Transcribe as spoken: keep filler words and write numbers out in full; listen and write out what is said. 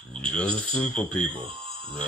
Just simple people.